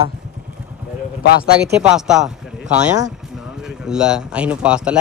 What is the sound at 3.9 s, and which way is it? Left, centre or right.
Speech, centre.